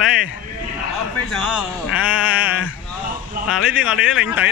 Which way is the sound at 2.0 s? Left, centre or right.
Centre.